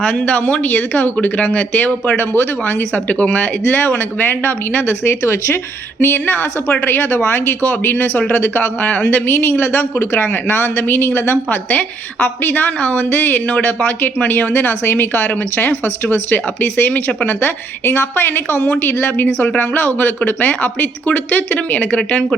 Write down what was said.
அந்த அமௌண்ட் எதுக்காக கொடுக்குறாங்க? தேவைப்படும் போது வாங்கி சாப்பிட்டுக்கோங்க. இல்லை உனக்கு வேண்டாம் அப்படின்னா அதை சேர்த்து வச்சு நீ என்ன ஆசைப்படுறியோ அதை வாங்கிக்கோ அப்படின்னு சொல்கிறதுக்காக அந்த மீனிங்கில் தான் கொடுக்குறாங்க. நான் அந்த மீனிங்கில் தான் பார்த்தேன். அப்படி தான் நான் வந்து என்னோடய பாக்கெட் மணியை வந்து நான் சேமிக்க ஆரம்பித்தேன் ஃபஸ்ட்டு ஃபஸ்ட்டு. அப்படி சேமித்த பணத்தை எங்கள் அப்பா என்றைக்கு அமௌண்ட் இல்லை அப்படின்னு சொல்கிறாங்களோ அவங்களுக்கு கொடுப்பேன். அப்படி கொடுத்து திரும்பி எனக்கு ரிட்டர்ன்.